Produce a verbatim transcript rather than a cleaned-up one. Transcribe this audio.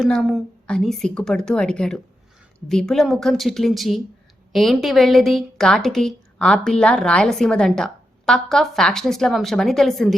అని సిగ్గుపడుతూ అడిగాడు. విపుల ముఖం చిట్లించి, ఏంటి వెళ్ళేది కాటికి? ఆ పిల్ల రాయలసీమదంట, పక్కా ఫ్యాక్షనిస్ట్ల వంశమని తెలిసింది.